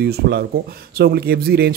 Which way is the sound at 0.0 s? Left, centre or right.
Right.